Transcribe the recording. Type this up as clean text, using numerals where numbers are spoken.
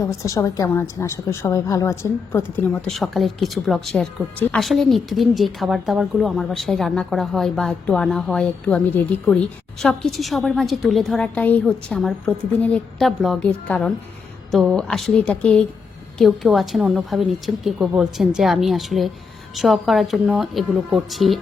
অবস্থা, সবাই কেমন আছেন? আশা করি সবাই ভালো আছেন। প্রতিদিনের মতো সকালের কিছু ব্লগ শেয়ার করছি। আসলে নিত্যদিন যে খাবার দাবারগুলো আমার বাসায় রান্না করা হয় বা একটু আনা হয়, একটু আমি রেডি করি, সবকিছু সবার মাঝে তুলে ধরাটাই হচ্ছে আমার প্রতিদিনের একটা ব্লগের কারণ। তো আসলে এটাকে কেউ কেউ আছেন অন্যভাবে নিচ্ছেন, কেউ কেউ বলছেন যে আমি আসলে সব করার জন্য এগুলো করছি।